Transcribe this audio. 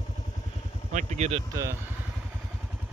I like to get it.